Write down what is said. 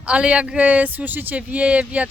Ale jak słyszycie, wieje wiatr.